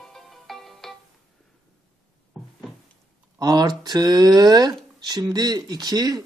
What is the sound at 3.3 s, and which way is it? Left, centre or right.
A man's voice, right.